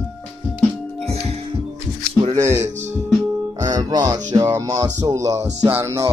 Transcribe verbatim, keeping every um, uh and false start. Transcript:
That's what it is. I am Ron, y'all. Marsola signing off.